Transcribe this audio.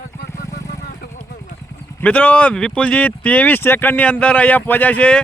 મિત્રો, વિપુલજી 23 સેકન્ડની અંદર અહીંયા પહોંચ્યા છે.